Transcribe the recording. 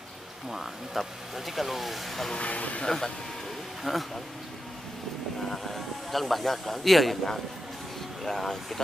Mantap. Nanti kalau di tempat itu kan, nah, kan banyak kan? Iya. Banyak. Ya, kita.